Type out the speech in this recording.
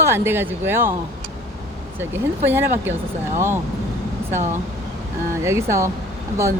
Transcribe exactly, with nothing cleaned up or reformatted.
안 돼가지고요. 저기 핸드폰이 하나밖에 없었어요. 그래서 어, 여기서 한번.